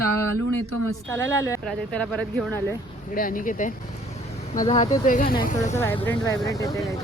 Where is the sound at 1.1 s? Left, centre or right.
Centre.